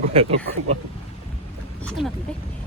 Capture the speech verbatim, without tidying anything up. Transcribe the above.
거야, 덕구만. 시원한데?